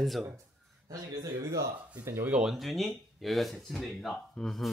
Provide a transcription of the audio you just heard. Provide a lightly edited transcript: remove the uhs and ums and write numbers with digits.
사실 그래서 여기가 일단 여기가 원준이, 여기가 제 침대입니다.